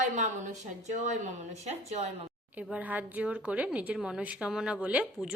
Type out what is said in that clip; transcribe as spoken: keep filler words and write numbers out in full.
মা মনসা, জয় মা মনসা, জয় মা। এবার হাত জোর করে নিজের মনস্কামনা বলে পুজো।